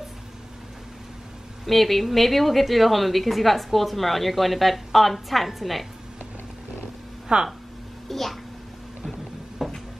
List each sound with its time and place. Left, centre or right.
1.7 s a woman's voice: centre
7.3 s speech: right
8.1 s a woman's voice: centre
9.6 s a sound: centre